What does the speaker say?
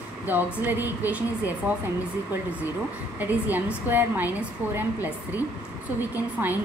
The auxiliary equation is f of m is equal to 0, that is m square minus 4m plus 3. So we can find